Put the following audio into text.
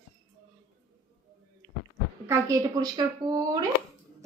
কালকে এটা পরিষ্কার করে।